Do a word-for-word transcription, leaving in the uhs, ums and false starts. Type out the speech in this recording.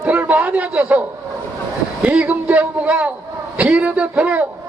표를 많이 하셔서 이금재 후보가 비례대표로.